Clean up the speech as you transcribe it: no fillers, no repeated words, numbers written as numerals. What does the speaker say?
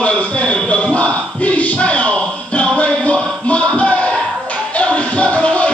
Understanding, because why? He shall direct what? My path. Every step of the way.